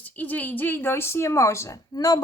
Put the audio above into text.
Idzie, idzie i dojść nie może. No.